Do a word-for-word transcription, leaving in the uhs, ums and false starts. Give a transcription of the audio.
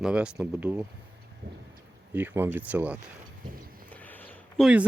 На весну буду їх вам відсилати. Ну і